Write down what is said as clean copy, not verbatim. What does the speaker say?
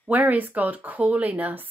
Where is God calling us?